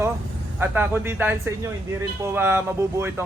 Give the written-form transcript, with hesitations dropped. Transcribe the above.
At kundi dahil sa inyo, hindi rin po mabubuo itong